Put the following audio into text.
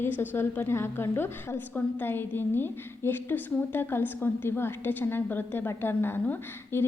ಸ್ವಲ್ಪ ಸ್ವಲ್ಪನೇ ಹಾಕ್ಕೊಂಡು ಕಲಿಸ್ಕೊತಾ ಇದ್ದೀನಿ. ಎಷ್ಟು ಸ್ಮೂತಾಗಿ ಕಲಿಸ್ಕೊತೀವೋ ಅಷ್ಟೇ ಚೆನ್ನಾಗಿ ಬರುತ್ತೆ ಬಟರ್ ನಾನು. ಈ.